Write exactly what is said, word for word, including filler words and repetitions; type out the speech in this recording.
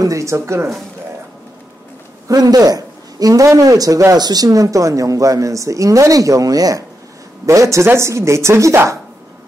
여러분들이 접근을 한 거예요. 그런데 인간을 제가 수십 년 동안 연구하면서 인간의 경우에 내가 저 자식이 내 적이다.